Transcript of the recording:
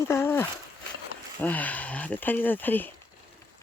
아, 느타리다, 느타리.